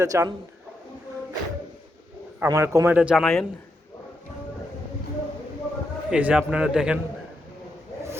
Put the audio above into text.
চান আমার কমেন্টে জানায়েন। এই যে আপনারা দেখেন।